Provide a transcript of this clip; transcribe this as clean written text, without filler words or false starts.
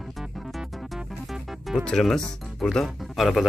Bu tırımız burada arabalar.